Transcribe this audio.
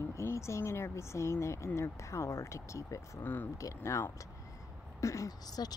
Anything and everything in their power to keep it from getting out. Such